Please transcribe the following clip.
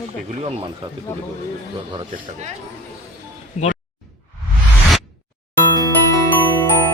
সেগুলিও আমি মানুষের হাতে তুলে ধরার চেষ্টা করছি।